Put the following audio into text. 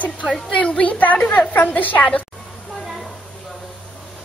Park, they leap out of it from the shadows.